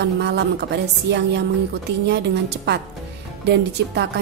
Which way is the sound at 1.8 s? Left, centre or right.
Right.